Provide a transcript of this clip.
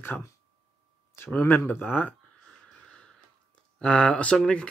Come. So remember that. So I'm going to